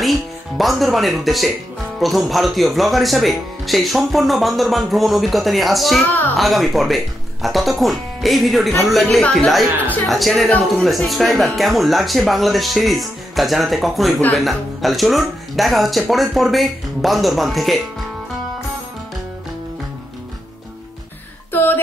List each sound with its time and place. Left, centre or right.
0.0 s speech: centre
21.5 s music: left